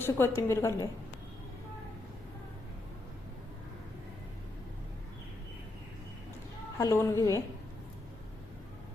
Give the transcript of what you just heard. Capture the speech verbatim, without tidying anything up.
कोथिंबीर घालूया. हलवून घेऊया.